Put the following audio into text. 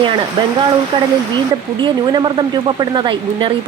ബംഗാൾ ഉൾക്കടലിൽ വീണ്ടും പുതിയ ന്യൂനമർദ്ദം രൂപപ്പെടുന്നതായി മുന്നറിയിപ്പ്.